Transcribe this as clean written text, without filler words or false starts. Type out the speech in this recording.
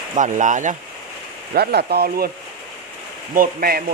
Bản lá nhá, rất là to luôn. Một mẹ một.